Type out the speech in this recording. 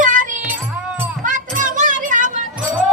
मात्र वाऱ्यावर.